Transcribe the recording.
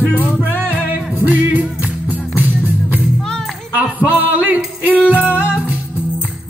To break free. I'm falling in love.